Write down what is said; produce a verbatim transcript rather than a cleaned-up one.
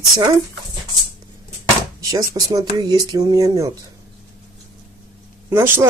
Яйца. Сейчас посмотрю, есть ли у меня мед. Нашла.